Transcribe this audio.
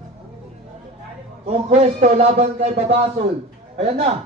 Compuesto laban kay Babasol. Ayan na.